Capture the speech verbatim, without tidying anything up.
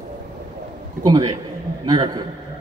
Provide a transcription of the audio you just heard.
ここまで長く。